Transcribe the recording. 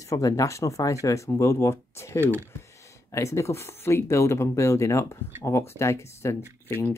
From the National Fire Service from World War II. It's a little fleet build-up I'm building up of Oxdykechat themed.